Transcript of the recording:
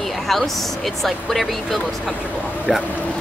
A house, it's like whatever you feel most comfortable. Yeah.